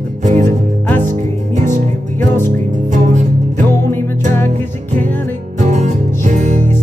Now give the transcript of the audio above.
The breather. I scream, you scream, we all scream for. Don't even try, 'cause you can't ignore. She's